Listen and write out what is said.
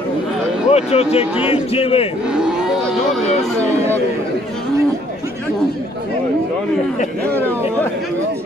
Hoće se krivci.